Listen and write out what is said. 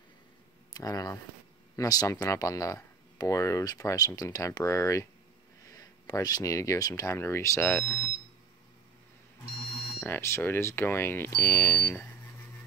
I don't know. Messed something up on the board. It was probably something temporary. Probably just need to give it some time to reset. Alright, so it is going in.